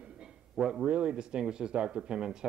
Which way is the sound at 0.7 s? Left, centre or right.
Right.